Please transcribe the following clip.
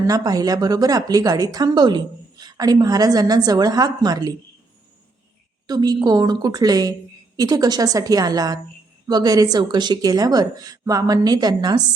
पाहिल्याबरोबर आपली गाडी थांबवली आणि महाराजांना जवळ हाक मारली. तुम्ही कोण, कुठले, इथे कशासाठी आलात वगैरे चौकशी केल्यावर वामनने त्यांना.